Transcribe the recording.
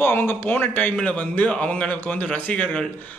அவங்க போன டைமில் வந்து அவங்களுக்கு வந்து ரசிகர்கள்.